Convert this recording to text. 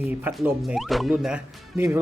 มีพัดลมในตัวรุ่นนะ นี่มี